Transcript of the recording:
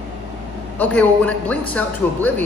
Okay, well, when it blinks out to oblivion,